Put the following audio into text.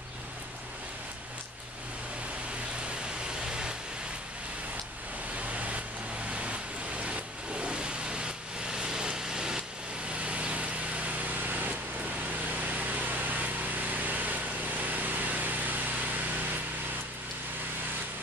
(no speech)